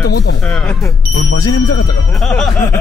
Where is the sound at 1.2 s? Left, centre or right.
Left.